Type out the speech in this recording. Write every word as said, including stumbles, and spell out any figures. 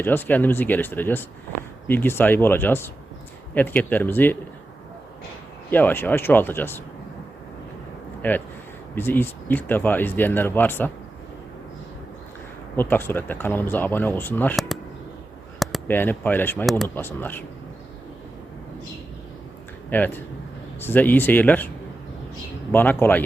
Kendimizi geliştireceğiz. Bilgi sahibi olacağız. Etiketlerimizi yavaş yavaş çoğaltacağız. Evet, bizi ilk defa izleyenler varsa mutlak surette kanalımıza abone olsunlar. Beğenip paylaşmayı unutmasınlar. Evet, size iyi seyirler. Bana kolay gelsin.